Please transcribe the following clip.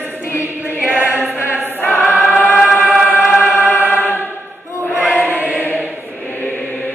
Deeply as the sun when it